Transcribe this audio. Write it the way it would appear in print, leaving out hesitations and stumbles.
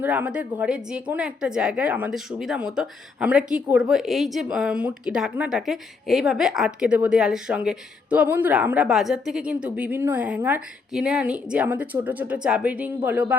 আমাদের ঘরে যে কোনো একটা জায়গায় আমাদের সুবিধা মতো আমরা কি করব, এই যে মুটকি ঢাকনাটাকে এইভাবে আটকে দেবো দেয়ালের সঙ্গে। তো বন্ধুরা, আমরা বাজার থেকে কিন্তু বিভিন্ন হ্যাঙ্গার কিনে আনি, যে আমাদের ছোট ছোট চাবি রিং বলো বা।